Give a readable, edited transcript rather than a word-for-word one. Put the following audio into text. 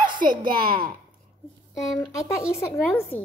I said that. I thought you said Rosie.